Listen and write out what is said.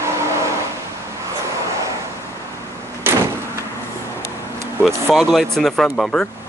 With fog lights in the front bumper.